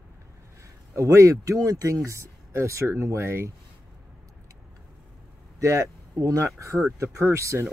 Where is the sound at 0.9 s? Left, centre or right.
Right.